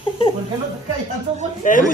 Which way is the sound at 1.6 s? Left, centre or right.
Left.